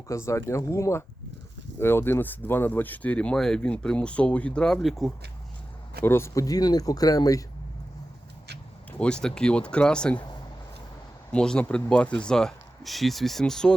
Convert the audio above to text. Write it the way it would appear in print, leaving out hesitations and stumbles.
Задня гума 11,2 на 24. Має він примусову гідравліку, розподільник окремий. Ось такий от красень можна придбати за 6800.